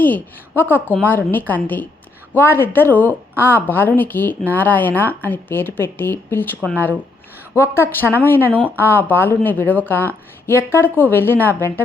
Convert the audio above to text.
ఒక కుమారుణ్ణి కంది. వారిద్దరూ ఆ బాలునికి నారాయణ అని పేరు పెట్టి పిలుచుకున్నారు. ఒక్క క్షణమైనను ఆ బాలుణ్ణి విడవక ఎక్కడకు వెళ్ళినా వెంట.